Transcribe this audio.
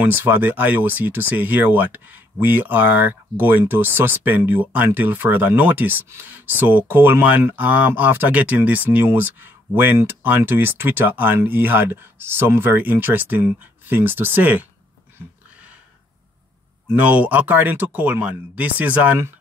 For the IOC to say, here what, we are going to suspend you until further notice. So Coleman, after getting this news, went onto his Twitter and he had some very interesting things to say. Now, according to Coleman, this is an